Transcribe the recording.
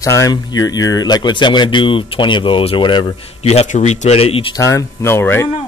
Time you're like, let's say I'm going to do 20 of those or whatever. Do you have to rethread it each time? No, right? No.